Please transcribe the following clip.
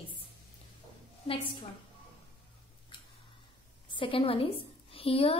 Next one. Second one is here.